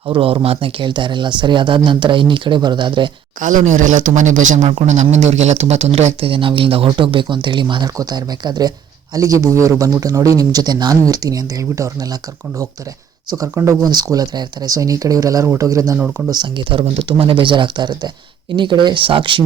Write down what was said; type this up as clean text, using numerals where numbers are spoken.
ಅವರು ಅವ್ರ ಮಾತನ್ನ ಕೇಳ್ತಾ ಇರಲ್ಲ. ಸರಿ, ಅದಾದ ನಂತರ ಇನ್ನು ಈ ಕಡೆ ಬರೋದಾದ್ರೆ ಕಾಲೋನಿಯವರೆಲ್ಲ ತುಂಬಾನೇ ಬೇಜಾರು ಮಾಡ್ಕೊಂಡು ನಮ್ಮಿಂದ ಇವ್ರಿಗೆಲ್ಲ ತುಂಬ ತೊಂದರೆ ಆಗ್ತಾದೆ, ನಾವು ಇಲ್ಲಿಂದ ಹೊರಟೋಗ್ಬೇಕು ಅಂತ ಹೇಳಿ ಮಾತಾಡ್ಕೋತಾ ಇರಬೇಕಾದ್ರೆ ಅಲ್ಲಿಗೆ ಭುವಿಯವರು ಬಂದ್ಬಿಟ್ಟು ನೋಡಿ ನಿಮ್ಮ ಜೊತೆ ನಾನು ಇರ್ತೀನಿ ಅಂತ ಹೇಳ್ಬಿಟ್ಟು ಅವ್ರನ್ನೆಲ್ಲ ಕರ್ಕೊಂಡು ಹೋಗ್ತಾರೆ. ಸೊ ಕರ್ಕೊಂಡೋಗಿ ಒಂದು ಸ್ಕೂಲ್ ಹತ್ರ ಇರ್ತಾರೆ. ಸೊ ಇನ್ನು ಈ ಕಡೆ ಇವರೆಲ್ಲರೂ ಹೊರಟೋಗಿರೋದನ್ನ ನೋಡ್ಕೊಂಡು ಸಂಗೀತ ಅವ್ರಿಗಂತೂ ತುಂಬಾನೇ ಬೇಜಾರಾಗ್ತಾ ಇರುತ್ತೆ. ಇನ್ನು ಈ ಕಡೆ ಸಾಕ್ಷಿ.